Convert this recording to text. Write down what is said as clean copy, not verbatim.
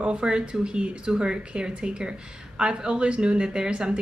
Offer to her caretaker. I've always known that there is something.